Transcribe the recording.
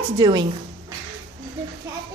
Doing? The cat.